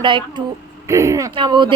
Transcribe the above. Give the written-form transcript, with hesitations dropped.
একটু ওদের।